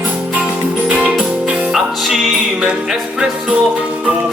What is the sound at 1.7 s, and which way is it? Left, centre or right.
Music, centre.